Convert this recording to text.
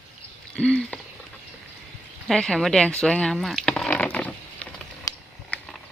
ได้ไข่มดแดงสวยงามมาก